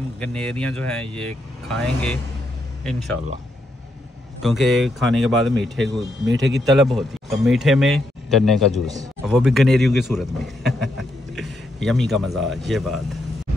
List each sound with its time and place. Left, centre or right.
0.2 s a man's voice: centre
4.4 s a man's voice: centre
6.2 s speech: right
6.6 s a man's voice: centre